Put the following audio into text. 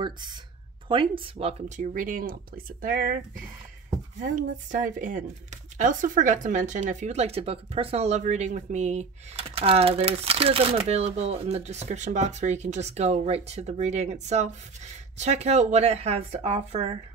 Quartzpoint. Welcome to your reading. I'll place it there. And let's dive in. I also forgot to mention, if you would like to book a personal love reading with me, there's two of them available in the description box where you can just go right to the reading itself. Check out what it has to offer.